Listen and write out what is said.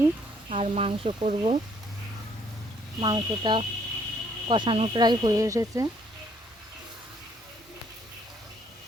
আর মাংস করব। মাংসটা কষানো প্রায় হয়ে এসেছে।